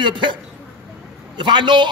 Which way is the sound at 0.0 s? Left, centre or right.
Right.